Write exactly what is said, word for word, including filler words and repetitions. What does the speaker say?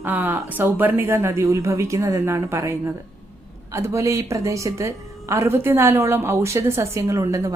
സൗപർണിക നദി ഉത്ഭവിക്കുന്നതെന്നാണ് പറയുന്നത്. അതുപോലെ ഈ പ്രദേശത്ത് അറുപത്തിനാലോളം ഔഷധ സസ്യങ്ങളുണ്ടെന്ന്.